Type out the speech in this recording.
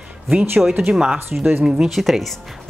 28 de março de 2023.